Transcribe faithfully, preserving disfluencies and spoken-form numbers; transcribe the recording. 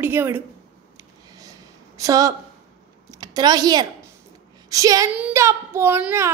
പിടിക്കാൻ വിടും. So throw here. എന്റെ പൊന്ന.